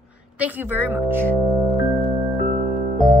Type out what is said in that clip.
Thank you very much.